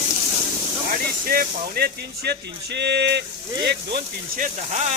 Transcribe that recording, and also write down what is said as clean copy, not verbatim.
250, 275, 300, 300, 1, 2, 310.